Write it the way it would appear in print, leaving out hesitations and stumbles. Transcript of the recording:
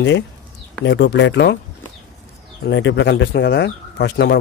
Negative ప్లేట్లో negative plate కనిపిస్తుంది కదా, ఫస్ట్ నెంబర్.